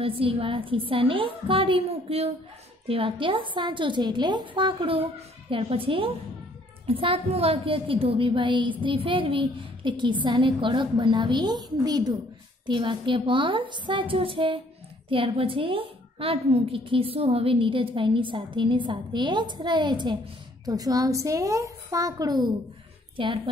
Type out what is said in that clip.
રસલીવાળા ખિસ્સાને કાઢી મૂક્યું. તે વાક્ય સાચું છે એટલે ફાંકડું. ત્યાર પછી સાતમું વાક્ય કે ધોબીભાઈએ ઇસ્ત્રી ફેરવી એટલે ખિસ્સાને કડક બનાવી દીધું. તે વાક્ય પણ સાચું છે. ત્યાર પછી આઠમું કે ખિસ્સું હવે નીરજભાઈની સાથે ને સાથે જ રહે છે. તો શું આવશે? ફાંકડું. ત્યાર